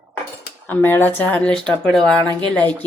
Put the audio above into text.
അമ്മയുടെ ചാനൽ ഇഷ്ടപ്പെടുവാണെങ്കിൽ ലൈക്ക്.